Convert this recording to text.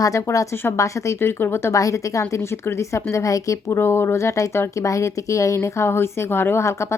ভাজা পোড়া আছে সব বাসাতেই তৈরি করবো। তো বাইরে থেকে আনতে নিষেধ করে দিচ্ছে আপনাদের ভাইকে। পুরো রোজাটাই তো আর কি বাইরে থেকেই এনে খাওয়া হয়েছে, ঘরেও হালকা।